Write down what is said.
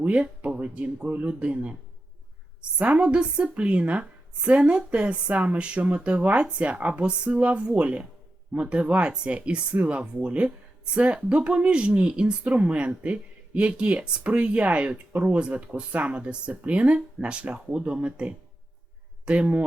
Поведінкою людини. Самодисципліна – це не те саме, що мотивація або сила волі. Мотивація і сила волі – це допоміжні інструменти, які сприяють розвитку самодисципліни на шляху до мети. Ти